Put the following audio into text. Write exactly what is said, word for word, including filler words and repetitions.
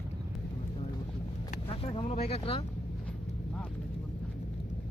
কাঁকড়া খামো না ভাই, কাঁকড়া। না।